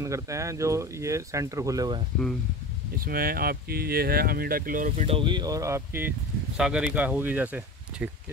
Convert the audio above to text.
करते हैं जो ये सेंटर खुले हुए हैं। इसमें आपकी ये है अमीडा क्लोरोपिड होगी और आपकी सागरिका होगी जैसे। ठीक।